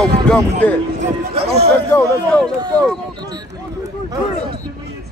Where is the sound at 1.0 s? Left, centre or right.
Right.